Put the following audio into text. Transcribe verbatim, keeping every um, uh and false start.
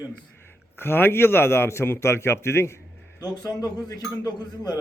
Hangi yıllarda abi sen muhtarlık yaptıydın? doksan dokuz iki bin dokuz yılları.